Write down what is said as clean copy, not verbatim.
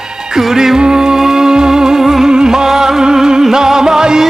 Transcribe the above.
그리움만 남아있.